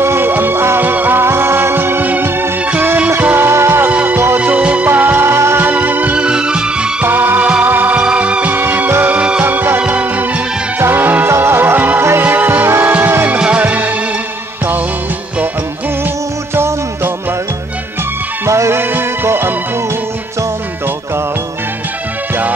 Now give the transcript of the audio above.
ဢမ်ႇဢၢင်ႈဢၢၼ်း ၶိုၼ်းႁၵ်ႉတေႃႇၸူဝ်ႈပၢၼ် ပၢၵ်ႇပီမိူင်းၸၢင်ႈၵၼ် ၸၢင်ႈၸၢင်ႈဢဝ်ဢမ်ႇၶႂ်ႈၶိုၼ်းႁၼ် ၵဝ်ၵေႃႈဢမ်ႇႁူႉၸွမ်းတေႃႇမႂ်း မႂ်းၵေႃႈဢမ်ႇႁူႉၸွမ်းတေႃႇၵဝ် ယႃႇ